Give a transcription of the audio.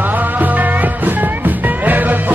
(no speech)